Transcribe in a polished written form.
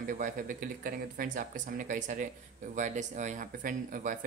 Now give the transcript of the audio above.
पे वाईफाई पे क्लिक करेंगे तो फ्रेंड्स आपके सामने कई सारे वायरलेस यहाँ पे फ्रेंड वाईफाई।